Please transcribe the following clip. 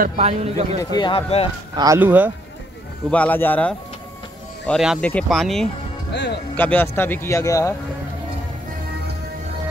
पानी जो कि देखिए यहाँ पे आलू है उबाला जा रहा है और यहाँ देखिए पानी का व्यवस्था भी किया गया है।